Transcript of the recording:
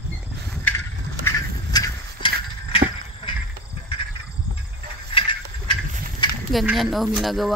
Ganyan oh, ginagawa.